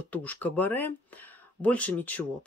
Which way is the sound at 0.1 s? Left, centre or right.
Centre.